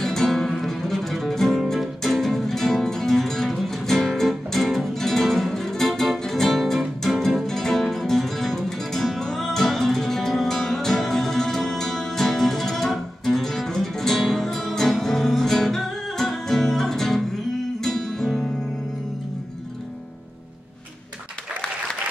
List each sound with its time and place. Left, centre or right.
0.0 s music: centre